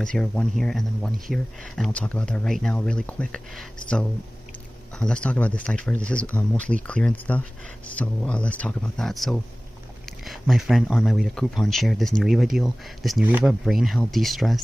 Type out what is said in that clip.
Here, one here, and then one here, and I'll talk about that right now really quick. So let's talk about this side first. This is mostly clearance stuff, so let's talk about that. So my friend on my way to coupon shared this Neuriva deal, this Neuriva Brain Health De-Stress.